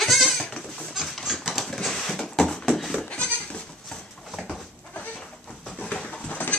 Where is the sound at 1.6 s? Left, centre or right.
Centre.